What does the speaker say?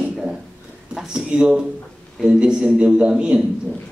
Ha sido el desendeudamiento.